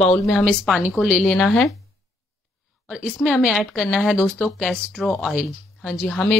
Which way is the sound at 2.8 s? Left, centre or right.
Centre.